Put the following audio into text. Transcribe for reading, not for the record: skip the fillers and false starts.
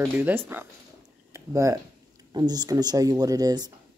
Do this, but I'm just going to show you what it is.